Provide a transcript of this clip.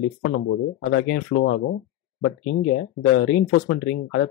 Lift பண்ணும்போது அது again flow ஆகும். பட் இங்கே இந்த ரீஇன்ஃபோர்ஸ்மெண்ட் ரிங் அதை